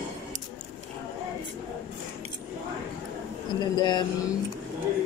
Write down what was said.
And then